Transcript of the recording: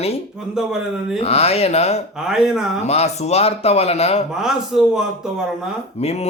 పొందవలెనని ఆయన ఆయన మా సువార్త వలన మా సువార్త వలన మిమ్ము.